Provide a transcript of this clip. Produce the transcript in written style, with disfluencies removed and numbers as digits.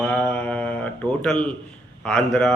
మా టోటల్ ఆంధ్ర.